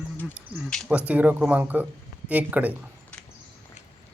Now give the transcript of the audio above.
वसतिगृह क्रमांक 1कडे.